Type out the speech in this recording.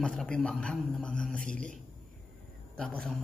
Masarap yung maanghang na maanghang na sili. Tapos ang